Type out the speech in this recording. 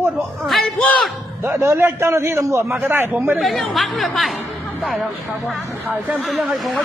ใครพูด เดินเรียกเจ้าหน้าที่ตำรวจมาก็ได้ผมไม่ได้ ไปเรื่องพักเลยไป ได้ครับครับถ่ายแค่เป็นเรื่องให้ผม